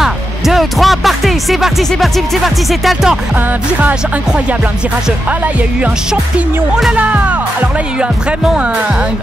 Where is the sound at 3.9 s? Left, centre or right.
Centre.